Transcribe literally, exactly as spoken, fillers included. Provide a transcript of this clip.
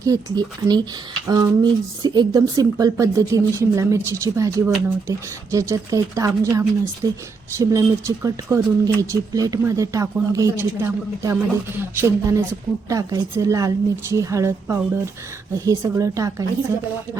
घेतली आणि मी एकदम सिंपल पद्धतीने शिमला मिरचीची भाजी बनवते, ज्याच्यात काही तामझाम नसते. शिमला मिरची कट करून घ्यायची, प्लेटमध्ये टाकून घ्यायची, त्या त्यामध्ये शेंगदाण्याचं कूट टाकायचं, लाल मिरची, हळद पावडर हे सगळं टाकायचं.